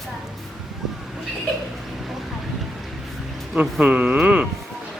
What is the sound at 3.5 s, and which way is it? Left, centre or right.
Speech, centre.